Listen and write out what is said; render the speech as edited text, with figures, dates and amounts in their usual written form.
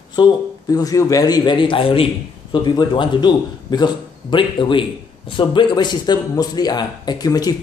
So people feel very, very tiring. So people don't want to do because break away. So breakaway system mostly are accumulative.